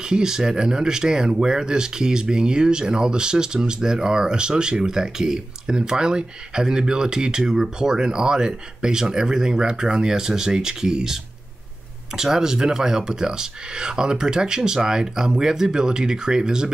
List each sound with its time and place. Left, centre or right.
0.0 s speech: centre